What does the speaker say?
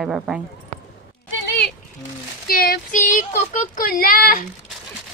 ପାଇଁ। KFC, Coca Cola.